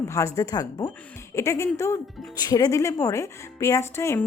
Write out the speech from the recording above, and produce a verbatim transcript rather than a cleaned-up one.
ভাজতে থাকবো। এটা কিন্তু ছেড়ে দিলে পরে পেঁয়াজটা এমনি।